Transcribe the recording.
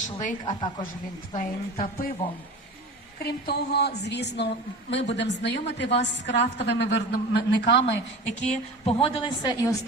Шашлик, а також глінтвейн та пиво. Крім того, звісно, ми будемо знайомити вас з крафтовими виробниками, які погодилися і.